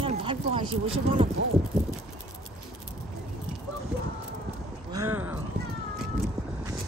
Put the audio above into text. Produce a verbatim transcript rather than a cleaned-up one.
Wow.